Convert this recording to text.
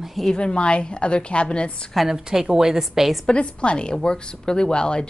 Even my other cabinets kind of take away the space, but it's plenty. It works really well. I